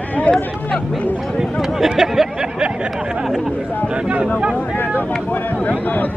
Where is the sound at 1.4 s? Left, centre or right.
Centre.